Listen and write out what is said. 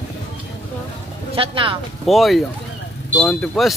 Shot na. Boy, 20 first.